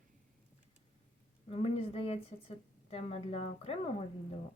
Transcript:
Ну, мені здається, це тема для окремого відео.